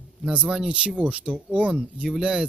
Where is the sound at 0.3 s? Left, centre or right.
Right.